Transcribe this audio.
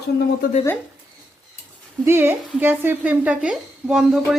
পছন্দ মতো দেবেন। দিয়ে গ্যাসের ফ্লেমটাকে বন্ধ করে।